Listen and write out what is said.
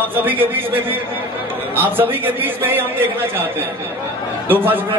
आप सभी के बीच में भी, आप सभी के बीच में ही हम देखना चाहते हैं। 2-5 मिनट।